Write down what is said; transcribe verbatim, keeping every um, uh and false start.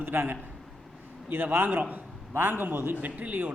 கொடுத்துட்டாங்க. இதை வாங்குகிறோம். வாங்கும்போது வெற்றிலையோட.